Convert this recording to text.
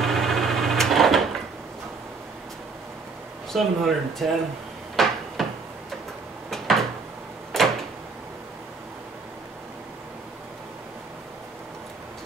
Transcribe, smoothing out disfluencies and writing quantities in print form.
710.